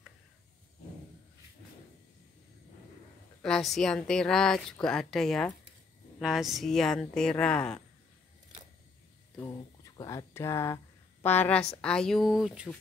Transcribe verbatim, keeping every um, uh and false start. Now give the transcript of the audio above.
Lasianthera juga ada ya. Lasianthera tuh juga ada. Paras Ayu juga.